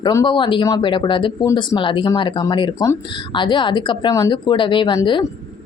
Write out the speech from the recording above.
ரொம்பவும் அதிகமாக போயிடக்கூடாது, பூண்டு ஸ்மெல் அதிகமாக இருக்க மாதிரி இருக்கும் அது. அதுக்கப்புறம் வந்து கூடவே வந்து.